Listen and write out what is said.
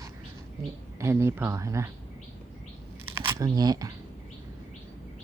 แค่นี้พอเห็นไหม ก็แงะ